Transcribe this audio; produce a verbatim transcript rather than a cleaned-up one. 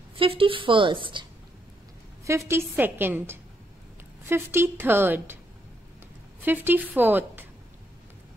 fifty-first, fifty-second, fifty-third, fifty-fourth.